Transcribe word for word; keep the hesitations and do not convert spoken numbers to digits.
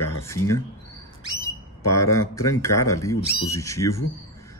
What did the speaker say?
Garrafinha para trancar ali o dispositivo.